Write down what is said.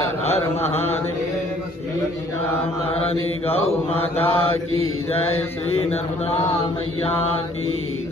હર મહાદેવ, શ્રી મહારાણી ગૌ માતા કી જય, શ્રી નર્મદા મૈયા કી.